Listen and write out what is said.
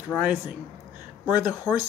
Rising, where the horse.